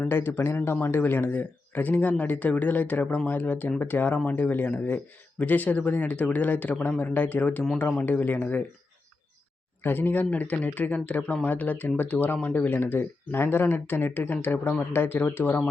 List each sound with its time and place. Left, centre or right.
0.0 s speech: left
9.8 s speech: left
12.4 s speech: centre
12.6 s speech: left